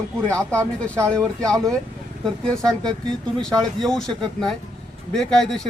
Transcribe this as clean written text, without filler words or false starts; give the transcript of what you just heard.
कुरे. आता आम्ही त्या शाळेवरती आलोय, तर ते सांगतात की तुम्ही शाळेत येऊ शकत नाही, बेकायदेशीर.